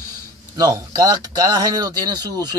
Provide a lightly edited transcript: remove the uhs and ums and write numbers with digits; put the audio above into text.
No, cada género tiene su